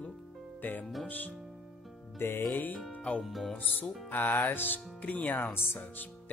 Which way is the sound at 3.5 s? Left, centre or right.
Left.